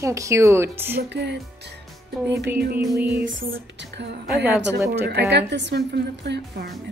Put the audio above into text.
Cute. Look at the baby new leaves. Elliptica. I love Elliptica. I got this one from the plant farm.